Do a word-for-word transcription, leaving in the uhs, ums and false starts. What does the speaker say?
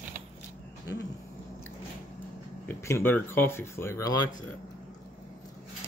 Mm. Good peanut butter coffee flavor. I like that.